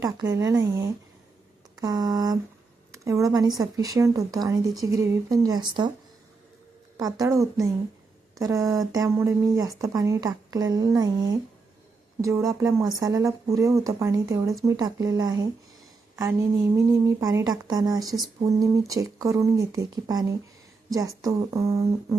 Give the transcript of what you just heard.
टाकलेलं नाही आहे, का एवढं पाणी सफिशियंट होतं आणि त्याची ग्रेव्ही पण जास्त पातळ होत नाही, तर त्यामुळे मी जास्त पाणी टाकलेलं नाही आहे. जेवढं आपल्या मसाल्याला पुरे होतं पाणी तेवढंच मी टाकलेलं आहे. आणि नेहमी नेहमी पाणी टाकताना असे स्पूनने मी चेक करून घेते की पाणी जास्त.